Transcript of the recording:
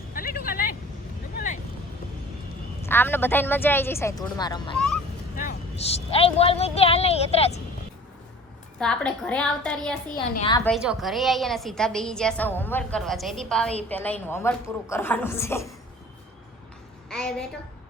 આમને બધાને મજા આવી જશે અહીં ધૂળમાં રમવાની. એ બોલ મૂકી દે, હાલ નહીં યતરાજ. તો આપણે ઘરે આવતા રહ્યા છીએ અને આ ભાઈ જો ઘરે આવી અને સીધા બેસી જશે હોમવર્ક કરવા. જયદીપ આવે એ પહેલા એનું હોમવર્ક પૂરું કરવાનું છે. આય બેટો.